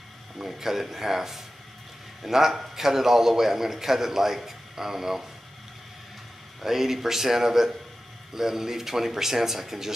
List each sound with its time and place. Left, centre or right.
0.4 s a man's voice: centre
6.6 s a man's voice: centre